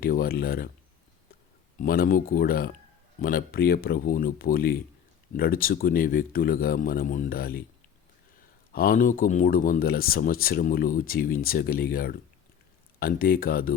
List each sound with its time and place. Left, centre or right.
0.0 s speech: left
1.8 s speech: left
8.7 s speech: left